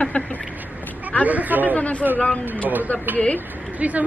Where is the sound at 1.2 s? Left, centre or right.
Right.